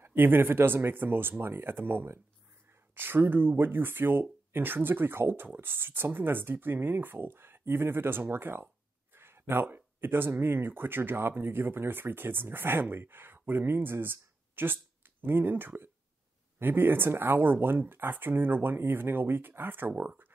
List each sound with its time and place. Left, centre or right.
0.0 s speech: right